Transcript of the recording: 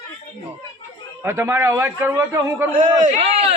હવે તમારે અવાજ કરવો કે શું કરવું?